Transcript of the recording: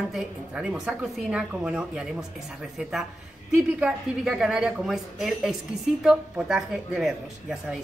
Entraremos a cocina, como no, y haremos esa receta típica, típica canaria, como es el exquisito potaje de berros. Ya sabéis.